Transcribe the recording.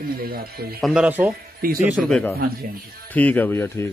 मिलेगा आपको ये 1530 रुपये का। हाँ जी, हाँ जी। ठीक है भैया, ठीक।